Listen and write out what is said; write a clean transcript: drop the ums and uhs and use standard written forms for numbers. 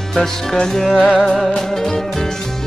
Τα σκαλιά.